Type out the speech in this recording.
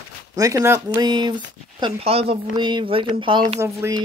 Raking up leaves, putting piles of leaves, raking piles of leaves.